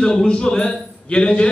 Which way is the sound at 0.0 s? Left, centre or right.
Centre.